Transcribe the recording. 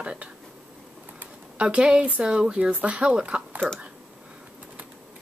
It. Okay, so here's the helicopter.